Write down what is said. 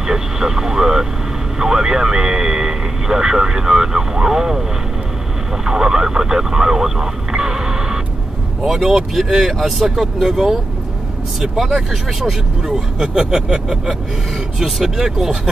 Si ça se trouve, tout va bien, mais il a changé de boulot ou tout va mal peut-être, malheureusement. Oh non, puis hey, à 59 ans, c'est pas là que je vais changer de boulot. Je serais bien con.